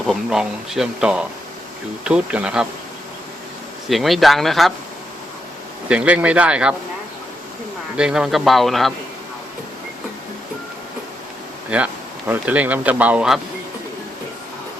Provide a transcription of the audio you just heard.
ผมลองเชื่อมต่อบลูทูธกันนะครับ เสียงไม่ดังนะครับ เสียงเร่งไม่ได้ครับ เร่งแล้วมันก็เบานะครับ เนี่ยพอจะเร่งแล้วมันจะเบาครับ